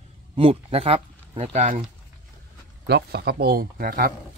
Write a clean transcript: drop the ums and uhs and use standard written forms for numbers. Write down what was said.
หมุดนะครับในการ ล็อกฝากระโปรงนะครับ